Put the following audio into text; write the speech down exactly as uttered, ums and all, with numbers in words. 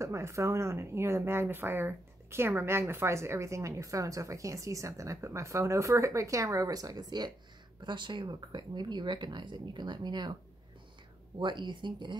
Put my phone on it. You know, the magnifier, the camera magnifies everything on your phone. So if I can't see something, I put my phone over it, my camera over it so I can see it. But I'll show you real quick. Maybe you recognize it and you can let me know what you think it